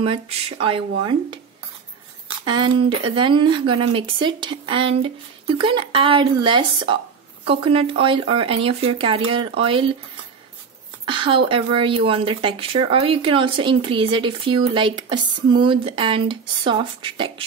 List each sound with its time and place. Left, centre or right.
0.0 s speech: right
2.4 s speech: centre
11.1 s speech: centre